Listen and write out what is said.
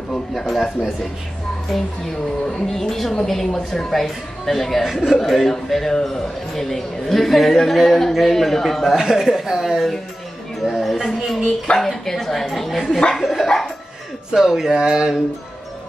Pong pinaka-last message. Thank you. Hindi siya magaling mag-surprise talaga. Sa totoo lang. Pero, ang galing. Ngayon malupit ba? Thank you, thank you. Yes. Naglilik. Ingat ka dyan. Ingat ka. So, yan.